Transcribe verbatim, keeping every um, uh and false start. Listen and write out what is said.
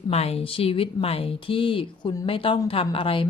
ใหม่ชีวิตใหม่ที่คุณไม่ต้องทำอะไร